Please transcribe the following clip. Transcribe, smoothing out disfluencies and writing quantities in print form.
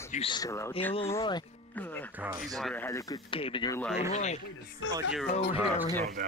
You sellout. Hey, little Roy. You never had a good game in your life. Roy. On your own. Over here, over here.